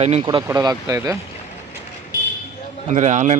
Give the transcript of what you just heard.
Training ಕೂಡ ಕೊಡಲಾಗ್ತಾ ಇದೆ. ಅಂದರೆ ಆನ್ಲೈನ್.